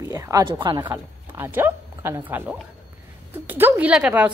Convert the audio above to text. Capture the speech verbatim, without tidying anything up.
है। आ जाओ खाना खा लो, आ जाओ खाना खा लो। तो क्यों गीला कर रहा है?